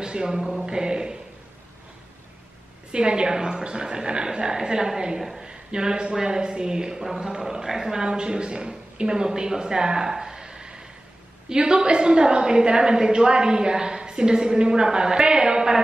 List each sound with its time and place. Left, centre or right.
0.0 s a woman's voice: centre
2.9 s a man's voice: right
10.1 s a sound: centre
11.4 s a woman's voice: centre